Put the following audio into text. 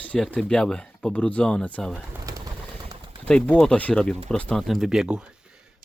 Patrzcie, jak te białe, pobrudzone całe. Tutaj błoto się robi po prostu na tym wybiegu.